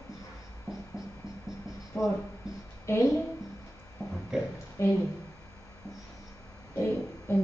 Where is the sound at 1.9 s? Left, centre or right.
Left.